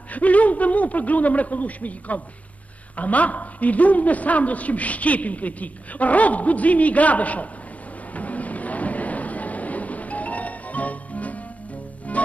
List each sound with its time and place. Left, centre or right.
0.1 s a man's voice: left
8.1 s a sound: left
12.1 s music: left